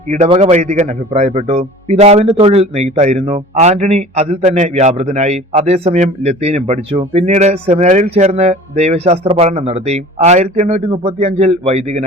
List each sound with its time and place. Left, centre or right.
0.1 s a man's voice: right